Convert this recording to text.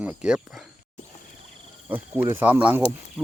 เก็บ เอ้ย กูได้สามหลังผม